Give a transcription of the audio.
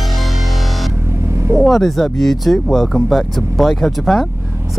What is up, YouTube? Welcome back to Bike Hub Japan. So